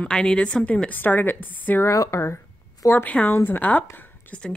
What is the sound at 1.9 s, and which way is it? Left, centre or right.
Speech, left.